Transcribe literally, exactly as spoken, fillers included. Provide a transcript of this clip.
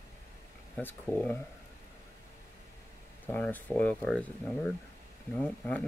That's cool. Donruss foil card. Is it numbered? No, not